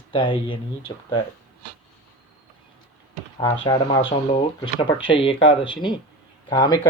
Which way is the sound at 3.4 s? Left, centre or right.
Centre.